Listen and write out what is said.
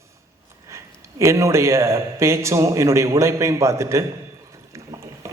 என்னுடைய பேச்சும் என்னுடைய உழைப்பையும் பார்த்துட்டு.